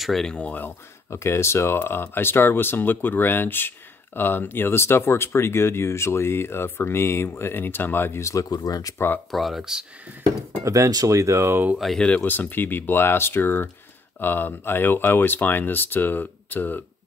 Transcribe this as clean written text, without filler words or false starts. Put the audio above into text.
Penetrating oil. Okay, so I started with some liquid wrench. You know, this stuff works pretty good usually for me anytime I've used liquid wrench products. Eventually, though, I hit it with some PB Blaster. I always find this to